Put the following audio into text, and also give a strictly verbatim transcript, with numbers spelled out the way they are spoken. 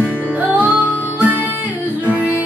And always.